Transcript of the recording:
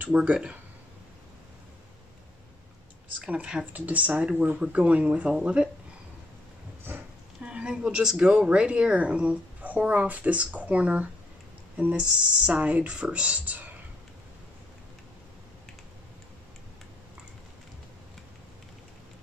We're good. Just kind of have to decide where we're going with all of it. I think we'll just go right here and we'll pour off this corner and this side first.